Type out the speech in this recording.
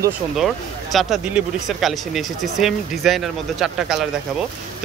সুন্দর সুন্দর চারটা দিল্লি বুটিক্সের কালেকশন নিয়ে এসেছি, সেম ডিজাইনের মধ্যে চারটা কালার দেখাবো। তো